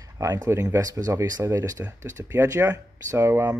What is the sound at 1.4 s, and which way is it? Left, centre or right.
Speech, right.